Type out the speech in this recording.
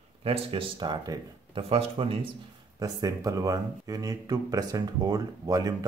Let's get started. The first one is the simple one. You need to press and hold volume